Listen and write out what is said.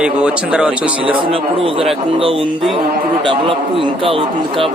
మీకు వచ్చిన తర్వాత చూసిన తర్వాత? తెలిసినప్పుడు ఒక రకంగా ఉంది, ఇప్పుడు డెవలప్ ఇంకా అవుతుంది కాబట్టి.